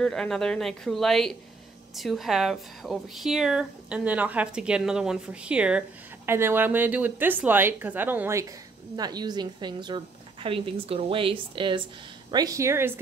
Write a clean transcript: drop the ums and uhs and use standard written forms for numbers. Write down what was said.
Another Nicrew light to have over here, and then I'll have to get another one for here. And then what I'm going to do with this light, because I don't like not using things or having things go to waste, is right here is